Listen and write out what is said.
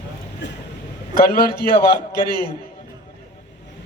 કન્વરજીએ વાત કરી.